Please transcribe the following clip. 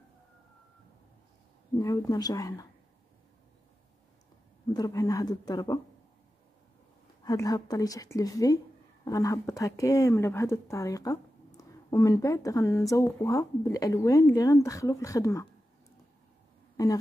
نعاود نرجع هنا نضرب هنا هاد الضربة، هاد الهبطه اللي تحت ال V غنهبطها كاملة بهاد الطريقة، ومن بعد غنزوقوها بالألوان اللي غندخلو في الخدمة. أنا.